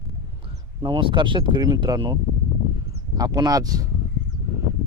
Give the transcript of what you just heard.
नमस्कार शेतकरी मित्रांनो, आपण आज